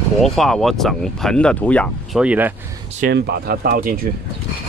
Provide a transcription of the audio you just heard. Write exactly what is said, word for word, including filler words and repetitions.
活化我整盆的土壤，所以呢，先把它倒进去。